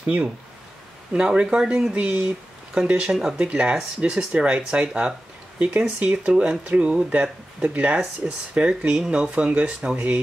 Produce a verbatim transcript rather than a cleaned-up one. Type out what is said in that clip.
New. Now regarding the condition of the glass, this is the right side up. You can see through and through that the glass is very clean, no fungus, no haze.